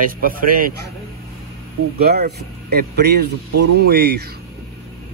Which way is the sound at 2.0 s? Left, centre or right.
Right.